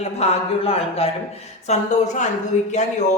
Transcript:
ഭാഗ്യമുള്ള ആൾക്കാരും സന്തോഷം അനുഭവിക്കാൻ.